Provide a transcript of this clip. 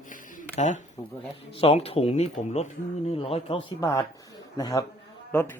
ฮะ สองถุงนี่ผมลดหื้อนี่ 190 บาทนะครับ ลด